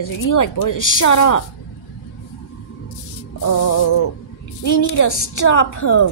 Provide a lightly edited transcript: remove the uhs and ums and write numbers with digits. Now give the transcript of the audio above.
You like boys? Shut up. Oh, we need to stop him.